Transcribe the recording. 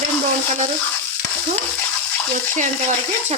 Brown colour వచ్చేంత వరకు.